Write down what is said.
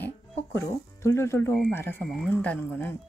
포크로 돌돌돌돌 말아서 먹는다는 거는.